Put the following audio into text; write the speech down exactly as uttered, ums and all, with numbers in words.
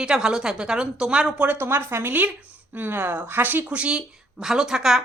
ভালো থাকবে, কারণ তোমার উপরে তোমার ফ্যামিলির হাসি খুশি ভালো থাকা।